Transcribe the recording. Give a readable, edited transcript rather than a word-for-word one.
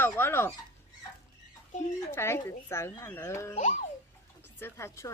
Quá rồi. Trái từ giờ ha nữa. Chỉ thà chua.